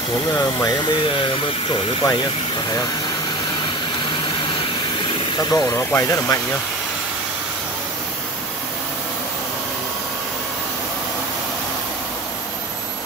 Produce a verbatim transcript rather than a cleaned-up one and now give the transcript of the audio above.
Xuống máy nó mới, nó mới chổi mới quay nhá, có thấy không? Tốc độ nó quay rất là mạnh nhá.